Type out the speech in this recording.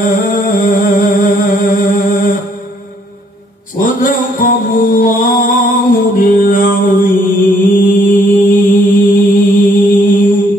صدق الله العظيم.